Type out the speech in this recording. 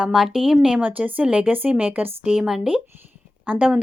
మా team name వచ్చేసి legacy makers team అండి. అంతకుముందు.